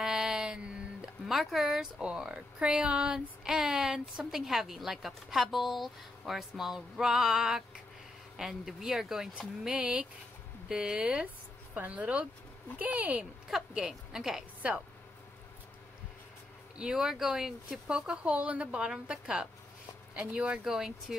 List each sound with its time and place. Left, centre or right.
0.0 s a sound: centre
1.0 s speech: centre
2.0 s speech: centre
13.7 s speech: centre
14.6 s speech: centre
16.7 s speech: centre